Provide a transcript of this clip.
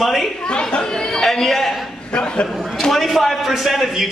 Money? And yet, 25% of you